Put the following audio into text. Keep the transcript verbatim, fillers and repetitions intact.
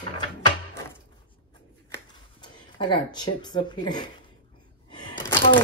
I got chips up here. Oh.